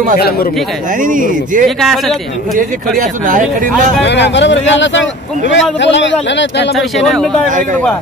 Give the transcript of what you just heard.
ठीक आहे. नाही, जे जे काय असेल ते. जे जे खडी असून आहे खडीला. बरोबर, त्यांना सांग तुम्ही, त्यांचा विषय नाही हो.